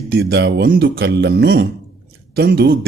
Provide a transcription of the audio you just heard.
ಬಿದ್ದಿದ್ದ ಒಂದು ಕಲ್ಲನ್ನು ತಂದು.